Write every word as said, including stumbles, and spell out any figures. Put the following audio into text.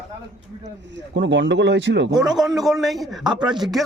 কোনো গন্ডগোল হয়েছিল? কোনো গন্ডগোল নেই, আপনারা জিজ্ঞেস।